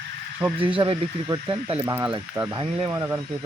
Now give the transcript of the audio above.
সবজি হিসাবে বিক্রি করতেন তাহলে ভাঙা লাগতো, আর ভাঙলে মনে করেন পেঁপে।